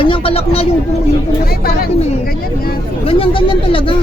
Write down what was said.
Ganyan kalak na yung pumutok sa akin eh. Ganyan nga. Ganyan-ganyan talaga.